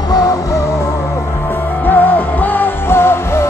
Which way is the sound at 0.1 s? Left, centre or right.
Left.